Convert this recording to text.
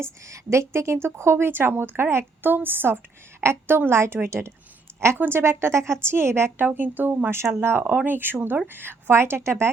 দেখতে কিন্তু খুবই চমৎকার, একদম সফট, একদম লাইট ওয়েটেড। এখন যে ব্যাগটা দেখাচ্ছি এই ব্যাগটাও কিন্তু মাশাআল্লাহ অনেক সুন্দর, হোয়াইট একটা ব্যাগ।